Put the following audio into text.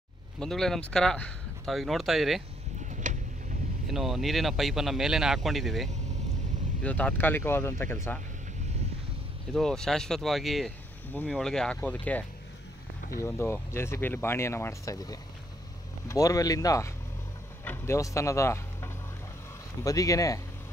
ಬಂಧುಗಳೇ ನಮಸ್ಕಾರ. ತಾವೀಗ ನೋಡ್ತಾ ಇದ್ದೀರಿ, ಇನ್ನು ನೀರಿನ ಪೈಪನ್ನು ಮೇಲೇ ಹಾಕ್ಕೊಂಡಿದ್ದೀವಿ. ಇದು ತಾತ್ಕಾಲಿಕವಾದಂಥ ಕೆಲಸ. ಇದು ಶಾಶ್ವತವಾಗಿ ಭೂಮಿ ಒಳಗೆ ಹಾಕೋದಕ್ಕೆ ಈ ಒಂದು JCBಯಲ್ಲಿ ಬಾಣಿಯನ್ನು ಮಾಡಿಸ್ತಾ ಇದ್ದೀವಿ. ಬೋರ್ವೆಲ್ಲಿಂದ ದೇವಸ್ಥಾನದ ಬದಿಗೇ.